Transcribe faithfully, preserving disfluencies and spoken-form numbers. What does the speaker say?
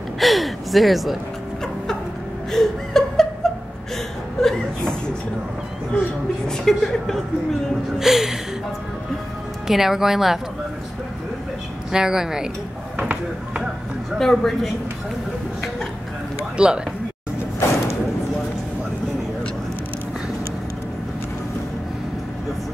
Seriously. Okay, now we're going left. Now we're going right. Now we're braking. Love it.